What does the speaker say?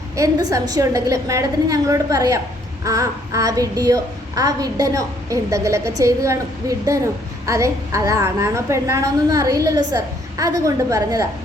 എന്ത് സംശയം ഉണ്ടെങ്കിലും മാഡത്തിന് ഞങ്ങളോട് പറയാം. ആ വിഡ്ഢിയോ ആ വിഡ്ഢനോ എന്തെങ്കിലുമൊക്കെ ചെയ്തു കാണും. വിഡ്ഢനോ? അതെ, അതാണാണോ പെണ്ണാണോ എന്നൊന്നും അറിയില്ലല്ലോ സർ, അതുകൊണ്ട് പറഞ്ഞതാ.